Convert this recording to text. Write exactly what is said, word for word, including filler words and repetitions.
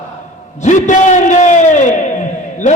जीतेंगे.